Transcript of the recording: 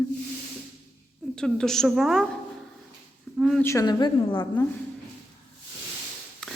Тут душова. Ну, нічого не видно, ладно.